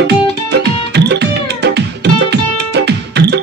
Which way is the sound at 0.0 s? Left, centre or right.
Right.